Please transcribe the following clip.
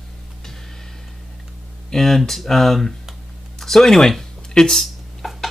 And so anyway, it's